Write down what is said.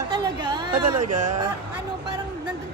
Talaga. Ah, talaga? Ano, parang nandun.